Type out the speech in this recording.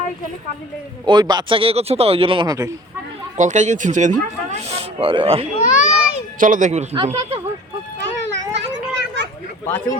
ওই বাচ্চাকে এ করছে তো, ওই জন্য মনে হয় কলকাই গিয়ে ছিলছে দেখি। আরে বাহ। চলো দেখবি, চলো।